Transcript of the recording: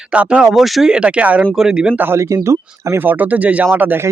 তা আপনারা অবশ্যই এটাকে আয়রন করে দিবেন, তাহলে কিন্তু আমি ফটোতে যে জামাটা দেখাই।